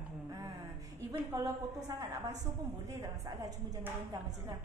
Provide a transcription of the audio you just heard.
Ha, even kalau kotor sangat nak basuh pun boleh, tak masalah. Cuma jangan rendam aje lah.